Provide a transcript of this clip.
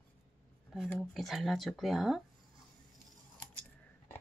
이렇게 잘라주고요.